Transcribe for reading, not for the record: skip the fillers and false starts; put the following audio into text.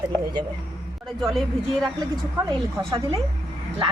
হয়ে যাবে। পরে জলে ভিজিয়ে রাখলে কিছুক্ষণ এই ঘষা দিলেই।